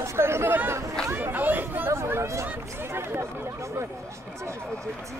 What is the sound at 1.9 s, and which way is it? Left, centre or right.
Speech, right.